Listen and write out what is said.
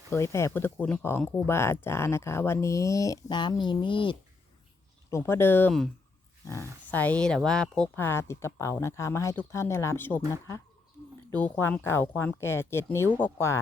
เผยแผ่พุทธคุณของครูบาอาจารย์นะคะ วันนี้น้ำมีมีด หลวงพ่อเดิม ไซส์แบบว่าพกพาติดกระเป๋านะคะ มาให้ทุกท่านได้รับชมนะคะ ดูความเก่าความแก่7 นิ้วกว่า